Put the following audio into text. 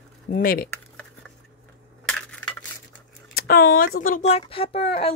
Maybe. Oh, it's a little black pepper. I